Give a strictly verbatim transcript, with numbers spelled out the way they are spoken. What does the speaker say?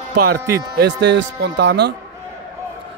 Partid este spontană.